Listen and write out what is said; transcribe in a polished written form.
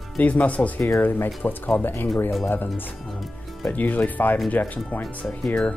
These muscles here, they make what's called the angry 11s, but usually 5 injection points. So here,